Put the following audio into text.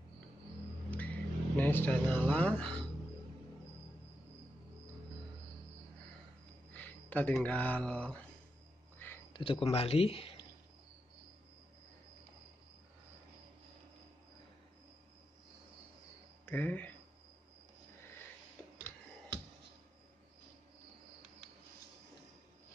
Ini sudah nyala. Kita tinggal tutup kembali. Oke.